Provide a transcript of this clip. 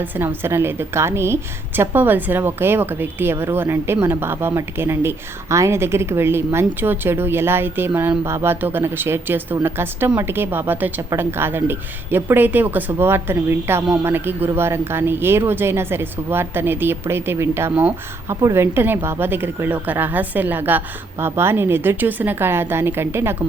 అవసరం లేదు. కానీ చెప్పవలసిన ఒకే ఒక వ్యక్తి ఎవరు అని అంటే మన బాబా మటుకేనండి. ఆయన దగ్గరికి వెళ్ళి మంచో చెడు ఎలా అయితే మనం బాబాతో కనుక షేర్ చేస్తూ ఉన్న కష్టం మటుకే బాబాతో చెప్పడం కాదండి. ఎప్పుడైతే ఒక శుభవార్తను వింటామో, మనకి గురువారం కానీ ఏ రోజైనా సరే శుభవార్త అనేది ఎప్పుడైతే వింటామో అప్పుడు వెంటనే బాబా దగ్గరికి వెళ్ళి ఒక రహస్యంలాగా, బాబా నేను ఎదురు చూసిన దానికంటే నాకు